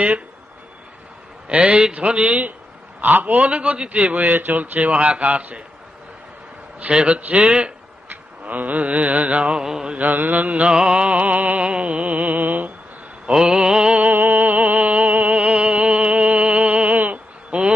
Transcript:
এই ধ্বনি আপন গতিতে বয়ে চলছে মহাকাশে। সে হচ্ছে ও।